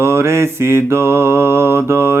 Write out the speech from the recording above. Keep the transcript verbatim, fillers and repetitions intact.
Do, re, si, do, do.